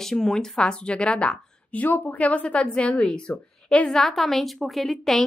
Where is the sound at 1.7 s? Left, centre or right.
Left.